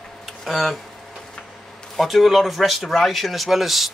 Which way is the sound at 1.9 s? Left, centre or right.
Centre.